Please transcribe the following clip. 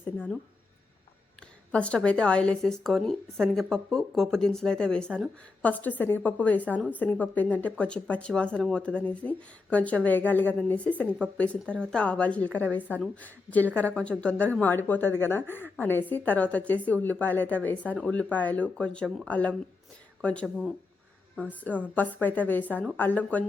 చేస్తున్నాను. ఫస్ట్ అయితే ఆయిల్ వేసేసుకొని శనగపప్పు పోపు దినుసులు అయితే వేసాను. ఫస్ట్ శనగపప్పు వేసాను. శనగపప్పు ఏంటంటే కొంచెం పచ్చి వాసన పోతుంది అనేసి కొంచెం వేగాలి కదా అనేసి శనగపప్పు వేసిన తర్వాత ఆవాలు జీలకర్ర వేసాను. జీలకర్ర కొంచెం తొందరగా మాడిపోతుంది కదా అనేసి తర్వాత వచ్చేసి ఉల్లిపాయలు అయితే వేసాను. ఉల్లిపాయలు కొంచెం అల్లం కొంచెము పసుపు అయితే వేసాను. అల్లం కొంచెం.